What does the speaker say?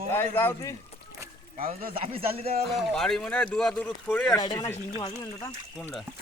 যাও দি। বাড়ি মনে হয় দুয়া দূরত পড়ে আসছে। কোনটা?